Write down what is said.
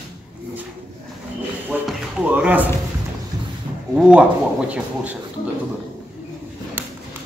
Вот, о, раз. О, вот сейчас лучше. Туда, туда.